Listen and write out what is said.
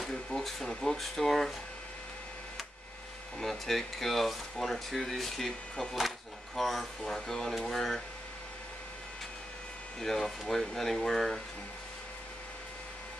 Good books from the bookstore. I'm going to take one or two of these, keep a couple of these in the car before I go anywhere. You know, if I'm waiting anywhere, I can.